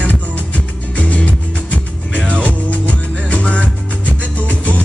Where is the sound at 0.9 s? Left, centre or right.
Left.